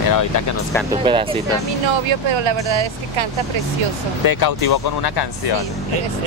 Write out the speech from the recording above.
Era ahorita que nos cante un pedacito. Sea mi novio, pero la verdad es que canta precioso. Te cautivó con una canción. Sí.